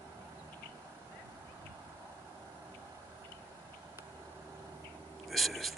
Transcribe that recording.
This is